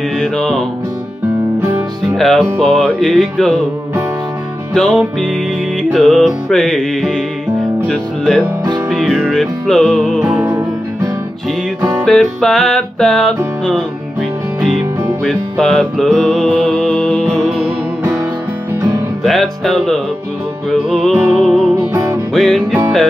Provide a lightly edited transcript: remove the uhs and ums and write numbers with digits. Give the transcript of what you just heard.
It on. See how far it goes. Don't be afraid. Just let the Spirit flow. Jesus fed 5,000 hungry people with 5 loaves. That's how love will grow when you pass.